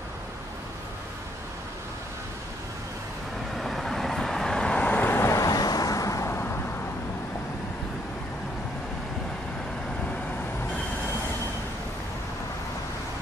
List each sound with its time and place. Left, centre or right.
3.5 s vehicle: centre; by 5.2 s left
5.2 s vehicle: left
6.2 s vehicle: left